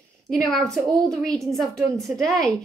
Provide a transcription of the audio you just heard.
You know, out of all the readings I've done today,